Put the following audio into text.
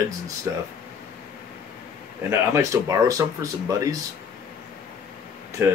And stuff. And I might still borrow some for some buddies to